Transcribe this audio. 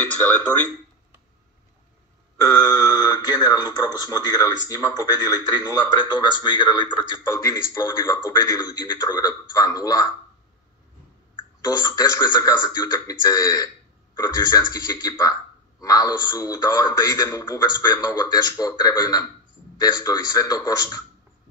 Veletovi. Generalnu probu smo odigrali s njima, pobedili 3-0, pre toga smo igrali protiv Paldini iz Plovdiva, pobedili u Dimitrovgradu 2-0. To su, teško je zakazati utakmice protiv ženskih ekipa. Malo su, da idemo u Bugarsku je mnogo teško, trebaju nam testovi, sve to košta.